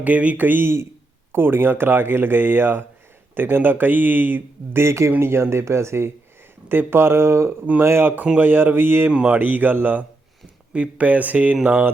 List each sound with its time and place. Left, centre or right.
0.0 s a man's voice: right
4.8 s a man's voice: right
6.7 s speech: right
7.8 s a man's voice: right
10.7 s a man's voice: right